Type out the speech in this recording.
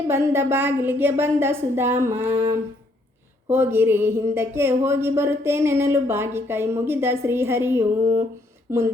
ಬಂದ ಬಾಗಿಲಿಗೆ ಬಂದ ಸುಧಾಮ. ಹೋಗಿರಿ ಹಿಂದಕ್ಕೆ ಹೋಗಿ ಬರುತ್ತೇನೆನಲು ಬಾಗಿ ಕೈ ಮುಗಿದ ಶ್ರೀಹರಿಯು. ಮುಂದೆ.